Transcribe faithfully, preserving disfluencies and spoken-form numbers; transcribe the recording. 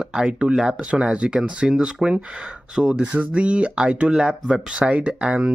iToolab. So now as you can see in the screen, so this is the iToolab website, and